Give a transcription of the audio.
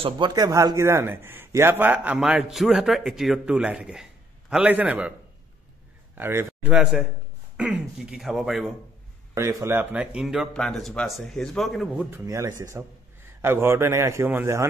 চবতকৈ ভাল কি জানে, ইয়াৰ পৰা আমাৰ যোৰহাটৰ এটি ৰ'দটো ওলাই থাকে। ভাল লাগিছে নাই বাৰু? আৰু এইফালে থোৱা আছে, কি কি খাব পাৰিব। আৰু এইফালে আপোনাৰ ইনডোৰ প্লাণ্ট এজোপা আছে, সেইজোপাও কিন্তু বহুত ধুনীয়া লাগিছে চাওক। আৰু ঘৰতো এনেকৈ ৰাখিব মন যায়, হয়।